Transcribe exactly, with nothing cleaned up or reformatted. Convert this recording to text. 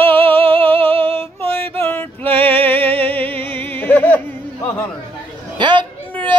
Of my birthplace. That.